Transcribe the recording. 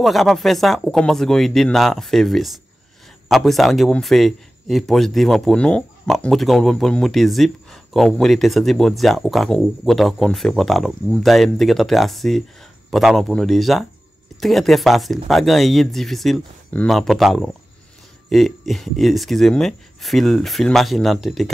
Ou kapab fè sa, ou kòmanse gen yon ide nan fè vès. Apre sa, m gen pou m fè pòch devan pou nou. M ap montre kòman pou nou moute zip, kòman pou moute tèt senti, bon di a, ou gentan konn fè pantalon. Dayè, m te gentan trase pantalon pou nou deja. Trè trè fasil. Pa gen anyen difisil nan pantalon. E, eskize mwen, fil machin nan te.